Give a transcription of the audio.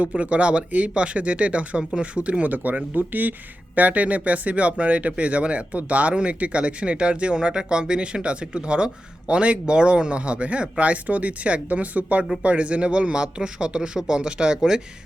উপরে করা। আবার এই পাশে যেটা, এটা সম্পূর্ণ সুতির মধ্যে করেন। দুটি প্যাটার্নে প্যাসিভে আপনারা এটা পেয়ে যাবেন। এত দারুণ একটি কালেকশন। এটার যে ওনাটার কম্বিনেশনটা আছে, একটু ধরো, অনেক বড় ওড়না হবে। হ্যাঁ, প্রাইসটাও দিচ্ছি একদম super duper reasonable, মাত্র 1750 টাকা করে।